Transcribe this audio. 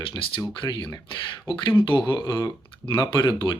України. Окрім того, напередодні.